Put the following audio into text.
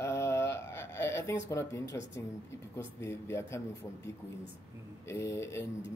I think it's going to be interesting because they are coming from big wins. And